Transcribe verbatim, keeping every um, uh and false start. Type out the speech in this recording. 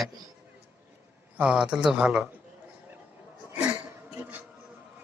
ও, তাহলে তো ভালো।